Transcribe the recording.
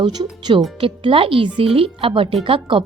છું. જો, કેટલા ઇઝીલી આ બટેકા.